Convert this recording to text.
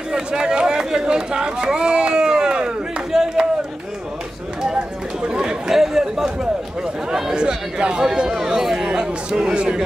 Elliot Butler.